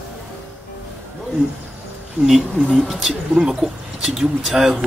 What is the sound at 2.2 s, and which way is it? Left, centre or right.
Speech, centre.